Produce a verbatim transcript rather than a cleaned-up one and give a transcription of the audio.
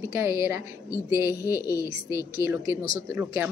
Era y deje este, que lo que nosotros, lo que